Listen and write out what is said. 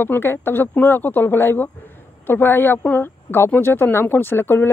আপোনালোকে। তাৰপিছত পুনৰ আকৌ তলফালে আহিব। তলফালে আহি আপোনাৰ গাঁও পঞ্চায়তৰ নামখন চিলেক্ট কৰিব।